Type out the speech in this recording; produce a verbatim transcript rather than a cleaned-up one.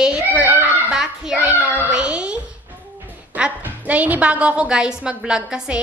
We're already back here in Norway. At naninibago ako, guys, mag-vlog kasi.